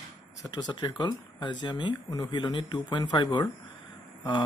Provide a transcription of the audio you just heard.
ছাত্ৰ ছাত্ৰীসকল, আজি আমি অনুশীলনী 2.5ৰ।